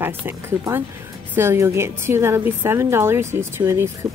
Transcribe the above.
Cent coupon. So you'll get two, that'll be $7. Use two of these coupons.